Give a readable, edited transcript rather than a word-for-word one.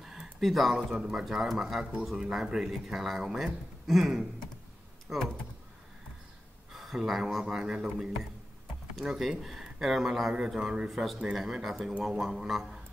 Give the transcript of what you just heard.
တိတောင်လို့ကျွန်တော်ဒီမှာကြားထဲမှာ echo ဆိုပြီး line break လေးခံလိုက်အောင်မယ်။ဟုတ် line 1ဘာများလုပ်မိလဲ။ Okay အဲ့တော့မှလာပြီးတော့ကျွန်တော် refresh နေလိုက်မယ်။ဒါဆိုရင်11ပေါ့နော်။